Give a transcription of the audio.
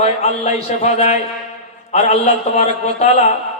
হয়, আল্লাহ শেফা দেয়। আর আল্লাহ তাবারক ওয়া তাআলা।